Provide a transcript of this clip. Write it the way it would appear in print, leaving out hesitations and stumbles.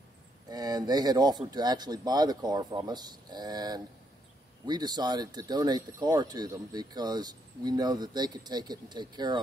And they had offered to actually buy the car from us, and we decided to donate the car to them because we know that they could take it and take care of